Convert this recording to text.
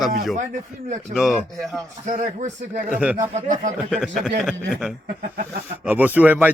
Tam widzioł. Fajny film lecioł, no. Nie? Czterech łysych, jak robi napad na fabrykę grzebieni, nie? A bo słuchej,